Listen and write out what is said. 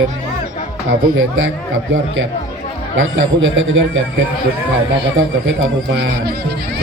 ผู้ใหญ่แต้งกับยอดแก่น หลังจากผู้ใหญ่แต้งกับยอดแก่นเป็นขุนเข่ามากระต้องกับเพชรอนุมา